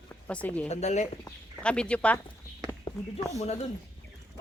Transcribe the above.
O sige. Sandali. Naka-video pa? Video ko muna dun.